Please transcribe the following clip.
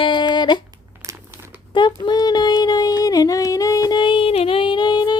ตบมือหน่อยหน่อยหน่อยหน่อยหน่อยหน่อยหน่อยหน่อยหน่อย.